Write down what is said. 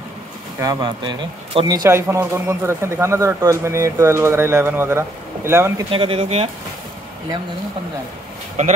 क्या बात है यार। और नीचे आईफोन और कौन कौन से रखे हैं दिखाना जरा। 12 मिनी, 12 वगैरह, 11 वगैरह। 11 कितने का दे दोगे यार? 11 दे दूंगा 15।